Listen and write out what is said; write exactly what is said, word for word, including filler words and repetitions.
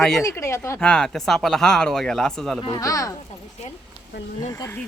हा, ये. इकडे येतो. हा, त्या सापाला हा आडवा गेला असं झालं बहुतेक. पण मग नंतर.